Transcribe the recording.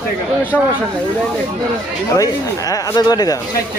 কোনো সমস্যা নাই, ভাই, আধা টাকা।